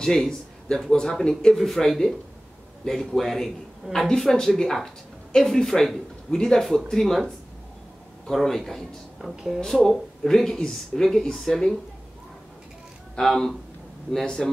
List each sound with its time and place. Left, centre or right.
0.0 s speech: centre
4.1 s speech: centre
8.3 s speech: centre
9.2 s a woman's voice: centre
9.6 s speech: centre
13.1 s speech: centre
14.2 s speech: centre